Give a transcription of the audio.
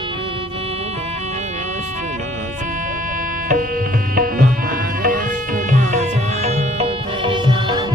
गर्जा महाराष्ट्र माझा, महाराष्ट्र माझा. गर्जा.